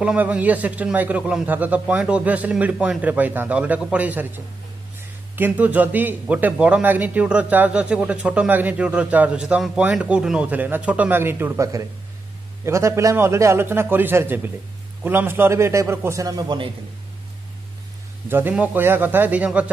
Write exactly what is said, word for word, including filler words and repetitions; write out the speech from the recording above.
କୁଲମ ଏବଂ ଇଏ ସିକ୍ସଟିନ୍ ମାଇକ୍ରୋକୁଲମ ଥାନ୍ତା ତ point obviously mid ପଏଣ୍ଟରେ ପାଇଥାନ୍ତା ଅଲରେଡ଼ି ପଢ଼େଇ ସାରିଛେ। କିନ୍ତୁ ଯଦି ଗୋଟେ ବଡ଼ ମ୍ୟାଗ୍ନିଟ୍ୟୁଡର ଚାର୍ଜ ଅଛି, ଗୋଟେ ଛୋଟ ମ୍ୟାଗ୍ନିଟ୍ୟୁଡର ଚାର୍ଜ ଅଛି, ତ ଆମେ ପଏଣ୍ଟ କୋଉଠି ନେଉଥିଲେ ନା ଛୋଟ ମ୍ୟାଗ୍ନିଟ୍ୟୁଡ ପାଖରେ। ଏକଥା ପିଲା ଆମେ ଅଲରେଡ଼ି ଆଲୋଚନା କରିସାରିଛେ ପିଲେ। କୁଲମ୍ସ ଲରେ ବି ଏ ଟାଇପ୍ର କ୍ୱେଶ୍ଚନ୍ ଆମେ ବନେଇଥିଲେ। ଯଦି ମୋ କହିବା କଥା ଦୁଇ ଜଣଙ୍କ।